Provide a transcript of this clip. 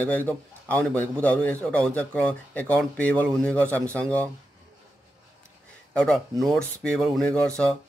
एकदम आउने भनेको मुद्दाहरू एउटा हुन्छ एकाउन्ट पेबल हुने गर्छ हामीसँग, एउटा नोट्स पेबल हुने गर्छ।